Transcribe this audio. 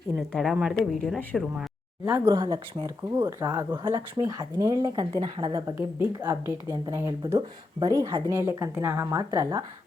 ಇನ್ನು ತಡ ಮಾಡದೆ ವೀಡಿಯೋನ ಶುರು ಮಾಡಿ. ಎಲ್ಲ ಗೃಹಲಕ್ಷ್ಮಿಯರಿಗೂ ಗೃಹಲಕ್ಷ್ಮಿ 17ನೇ ಕಂತಿನ ಹಣದ ಬಗ್ಗೆ ಬಿಗ್ ಅಪ್ಡೇಟ್ ಇದೆ ಅಂತಲೇ ಹೇಳ್ಬೋದು. ಬರೀ 17ನೇ ಕಂತಿನ ಹಣ ಮಾತ್ರ ಅಲ್ಲ.